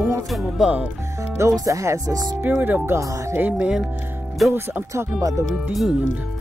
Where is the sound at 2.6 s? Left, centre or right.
Right.